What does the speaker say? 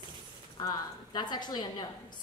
That's actually unknown.